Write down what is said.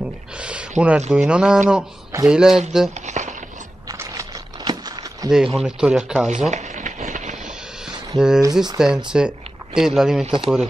Un Arduino Nano, dei LED, dei connettori a caso, delle resistenze e l'alimentatore.